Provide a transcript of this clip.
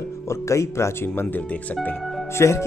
और कई प्राचीन मंदिर देख सकते हैं। शहर की।